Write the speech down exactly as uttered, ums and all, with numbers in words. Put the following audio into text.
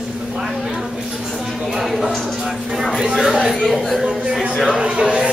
Hey, Sarah. Hey, Sarah.